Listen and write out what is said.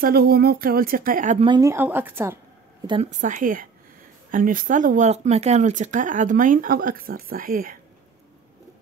هو موقع التقاء عظمين أو أكثر. إذا صحيح، المفصل هو مكان التقاء عظمين أو أكثر، صحيح.